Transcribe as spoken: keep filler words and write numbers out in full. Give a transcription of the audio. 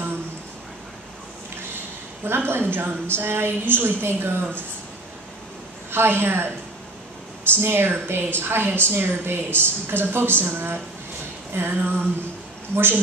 Um, when I'm playing the drums, I usually think of hi-hat, snare, bass, hi-hat, snare, bass, because I'm focusing on that. And um, worship.